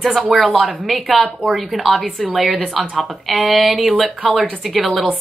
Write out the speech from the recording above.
Doesn't wear a lot of makeup, or you can obviously layer this on top of any lip color just to give a little